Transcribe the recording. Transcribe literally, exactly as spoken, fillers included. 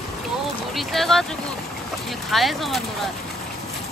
너무 물이 세가지고 이게 가에서만 놀아야 돼.